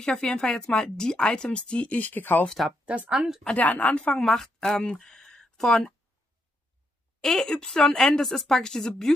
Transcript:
Ich auf jeden Fall jetzt mal die Items, die ich gekauft habe. Der Anfang macht von EYN, das ist praktisch diese Beauty.